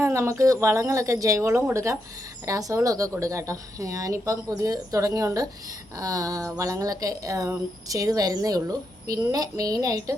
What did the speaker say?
നമുക്ക് വളങ്ങളൊക്കെ ജൈവവളം കൊടുക്കാം, രാസവളമൊക്കെ കൊടുക്കാം കേട്ടോ. ഞാനിപ്പം പുതിയ തുടങ്ങിയോണ്ട് വളങ്ങളൊക്കെ ചെയ്ത് വരുന്നേ ഉള്ളൂ. പിന്നെ മെയിനായിട്ട്.